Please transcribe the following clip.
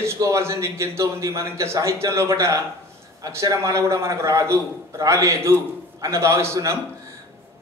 నేర్చుకోవాల్సింది ఇంకెంతో ఉంది. మనం ఇంకా సాహిత్యం లోపల అక్షరమాల కూడా మనకు రాలేదు అన్న భావిస్తున్నాం.